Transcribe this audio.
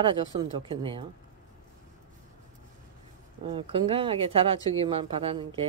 자라줬으면 좋겠네요. 건강하게 자라주기만 바라는 게.